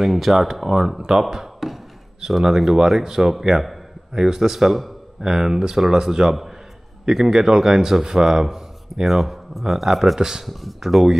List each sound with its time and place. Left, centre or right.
0.0 s speech: centre
0.7 s speech: centre
1.2 s a sound: centre
2.2 s speech: centre
5.2 s speech: centre
10.1 s speech: centre
10.4 s speech: centre